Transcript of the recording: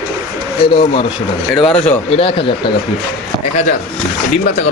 এটাও 1200 টাকা। এটা 1200। এটা 1000 টাকা পিস। 1000। ডিম বাচ্চা।